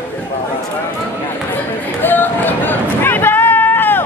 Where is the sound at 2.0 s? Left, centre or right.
Left.